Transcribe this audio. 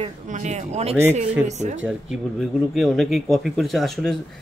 মানে অনেক সেল করেছে, আর কি বলবো, এগুলোকে অনেকেই কপি করেছে। আসলে।